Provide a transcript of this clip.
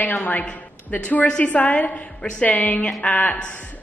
On like the touristy side, we're staying at